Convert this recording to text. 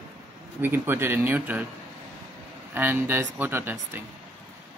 We can put it in neutral, and there's auto testing.